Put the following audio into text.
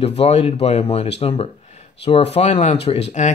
Divided by a minus number. So our final answer is x.